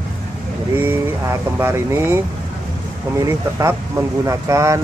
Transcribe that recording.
Jadi kembar ini memilih tetap menggunakan